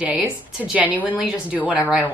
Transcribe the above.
Days to genuinely just do whatever I